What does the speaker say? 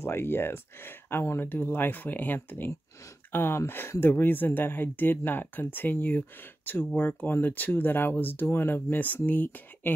Like, yes, I want to do Life with Anthony. The reason that I did not continue to work on the two that I was doing of Miss Neek.